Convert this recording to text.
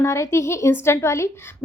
आहे ती ही इन्स्टंटवाली.